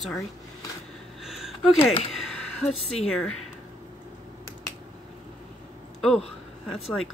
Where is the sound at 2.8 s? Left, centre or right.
Left.